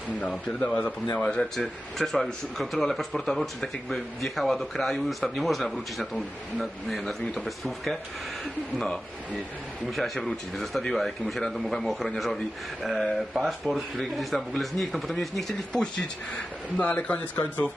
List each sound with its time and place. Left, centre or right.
0.6 s speech: centre
16.8 s speech: left